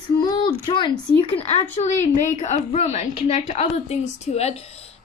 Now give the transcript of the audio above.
Small joints, you can actually make a room and connect other things to it.